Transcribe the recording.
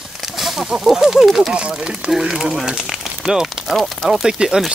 Oh my God. Keep the leaves in there. No, I don't think they understand.